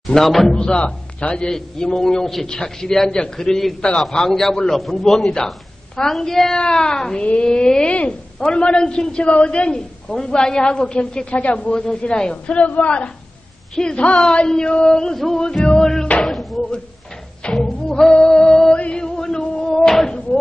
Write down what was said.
남원부사 자제 이몽용 씨 책실에 앉아 글을 읽다가 방자 불러 분부합니다. 방자야. 예. 얼마나 김치가 어디니? 공부 아니하고 경치 찾아 무엇 하시라요? 들어봐라. 희산영수 별거고 소부허유놀고.